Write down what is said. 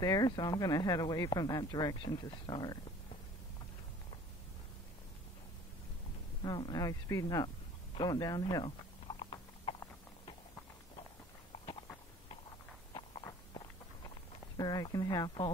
There, so I'm going to head away from that direction to start. Oh, now he's speeding up, going downhill. Sure, I can half fall.